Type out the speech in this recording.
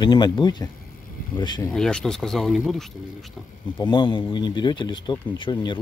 Принимать будете обращение? Я что, сказал, не буду, что ли, или что? Ну, по-моему, вы не берете листок, ничего, ни.